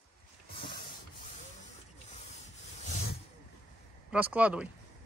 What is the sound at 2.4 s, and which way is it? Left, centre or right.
Rub, centre.